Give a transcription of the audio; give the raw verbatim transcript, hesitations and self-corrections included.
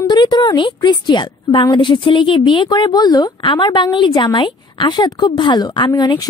সুন্দরী তরুণী ক্রিস্টিয়াল বাংলাদেশের ছেলেকে বিয়ে করে বলল, আমার বাঙালি জামাই আসাদ খুব ভালো, আমি অনেক।